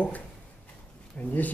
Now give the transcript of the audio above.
And this